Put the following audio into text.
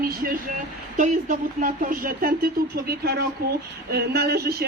Mi się, że to jest dowód na to, że ten tytuł Człowieka Roku należy się.